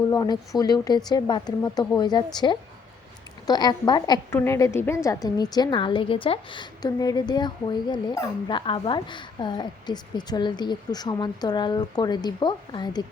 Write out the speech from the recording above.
অনেক ফুলে উঠেছে, বাতের মতো হয়ে যাচ্ছে। তো একবার একটু নেড়ে দিবেন যাতে নিচে না লেগে যায়। তো নেড়ে দেওয়া হয়ে গেলে আমরা আবার একটি স্পেচুলা দিয়ে একটু সমান্তরাল করে দিব।